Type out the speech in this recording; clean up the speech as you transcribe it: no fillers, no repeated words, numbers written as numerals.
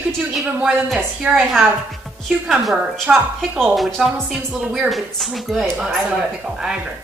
You could do even more than this. Here I have cucumber, chopped pickle, which almost seems a little weird, but it's so good. I love pickle. I agree.